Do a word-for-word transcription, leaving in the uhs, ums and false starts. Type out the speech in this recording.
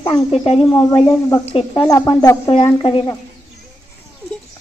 सांगते तरी मोबाईलच बघते. चल, आपण डॉक्टरांकडे जाऊ.